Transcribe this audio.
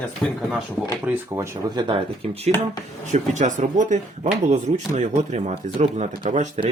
Спинка нашого оприскувача виглядає таким чином, щоб під час роботи вам було зручно його тримати. Зроблена така, бачите,